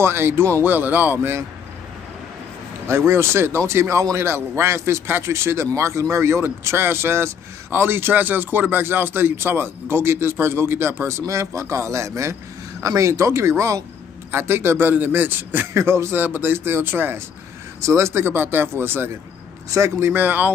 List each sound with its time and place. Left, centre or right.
0.0 s speech: right
0.7 s speech: right
3.1 s speech: right
14.3 s speech: right
17.8 s speech: right
19.7 s speech: right
20.1 s speech: right